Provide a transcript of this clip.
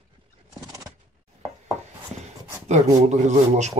Так, ну вот дорезаем нашу.